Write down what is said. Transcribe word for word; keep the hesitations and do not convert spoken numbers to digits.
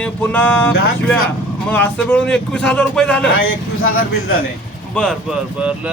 पुन्हा दहा पिशव्या, मग असं मिळून एकवीस हजार रुपये झालं. हा, एकवीस हजार बिल झाले. बर बर बर.